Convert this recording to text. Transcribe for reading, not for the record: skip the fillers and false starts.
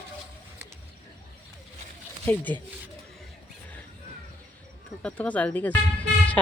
এই যে থোকা থোকা চারিদিকে।